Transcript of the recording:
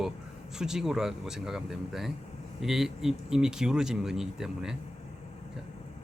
수직으로라고 생각하면 됩니다. 이게 이미 기울어진 면이기 때문에. 자,